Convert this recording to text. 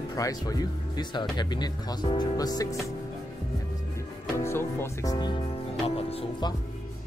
Price for you. This cabinet costs 666, and the console 460. And how about the sofa?